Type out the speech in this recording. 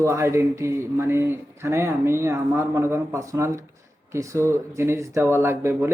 Identity, মানে এখানে আমি আমার মনে করেন পার্সোনাল কিছু জিনিস দেওয়া লাগবে বলে।